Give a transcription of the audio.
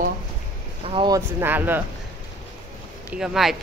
然后我只拿了一个麦。